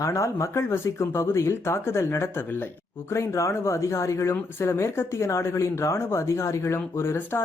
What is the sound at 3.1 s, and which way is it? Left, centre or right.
Speech, left.